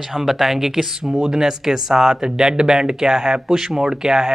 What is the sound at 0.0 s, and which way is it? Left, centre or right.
Speech, centre.